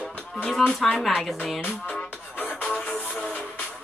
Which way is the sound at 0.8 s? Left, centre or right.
Centre.